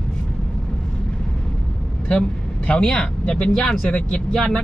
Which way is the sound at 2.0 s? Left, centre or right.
Left.